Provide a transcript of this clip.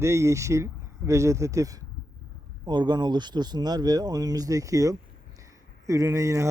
Yeşil vejetatif organ oluştursunlar ve önümüzdeki yıl ürüne yine.